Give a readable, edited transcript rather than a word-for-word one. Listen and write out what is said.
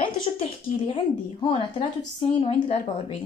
فأنت شو بتحكي لي؟ عندي هون 93 وعندي ال 44.